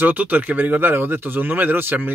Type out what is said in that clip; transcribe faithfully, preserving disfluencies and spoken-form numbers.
Soprattutto perché vi ricordate, avevo detto secondo me De Rossi ha